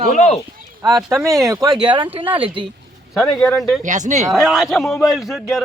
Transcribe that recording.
બોલો. આ તમે કોઈ ગેરંટી ના લીધી? શાની ગેરંટી? ભેંસની. ભાઈ, આ છે મોબાઈલ છે.